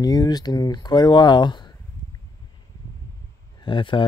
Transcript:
Used in quite a while. I thought